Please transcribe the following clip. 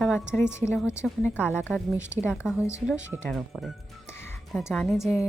বাচ্চারই ছিল হচ্ছে ওখানে কালাকাদ মিষ্টি রাখা হয়েছিল সেটার ওপরে। তা জানে যে